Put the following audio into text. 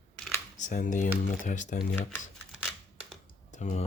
Sen de yanına tersten yat. Tamam.